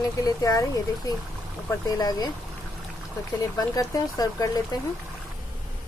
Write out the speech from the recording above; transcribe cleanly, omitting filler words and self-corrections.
के लिए तैयार है। ये देखिए ऊपर तेल आ गया। तो चलिए बंद करते हैं और सर्व कर लेते हैं।